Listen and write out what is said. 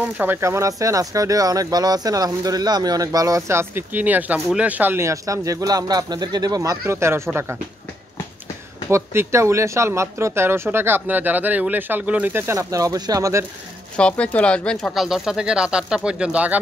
সবাই কেমন আছেন? আজকে অনেক ভালো আছেন, আলহামদুলিল্লাহ আমি অনেক ভালো আছি। আজকে কি নিয়ে আসলাম? উলের শাল নিয়ে আসলাম, যেগুলো আমরা আপনাদেরকে দেবো মাত্র 1300 টাকা। প্রত্যেকটা উলের শাল মাত্র 1300 টাকা। আপনারা যারা যারা এই উলের শালগুলো নিতে চান আপনারা অবশ্যই আমাদের শপে চলে আসবেন সকাল 10টা থেকে রাত 8টা পর্যন্ত। আগামী।